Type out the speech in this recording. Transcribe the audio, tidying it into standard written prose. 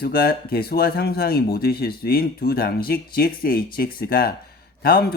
계수와 상수항이 모두 실수인 두 다항식 gx, hx가 다음